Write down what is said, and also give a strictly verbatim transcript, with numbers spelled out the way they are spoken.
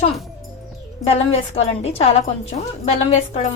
బెల్లం వేసుకోవాలండి, చాలా కొంచెం బెల్లం వేసుకోవడం.